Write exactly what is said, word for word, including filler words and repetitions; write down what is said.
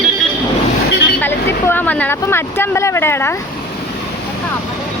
അമ്പലത്തിൽ പോകാൻ വന്നാണ്. അപ്പൊ മറ്റമ്പലം എവിടെയാടാ?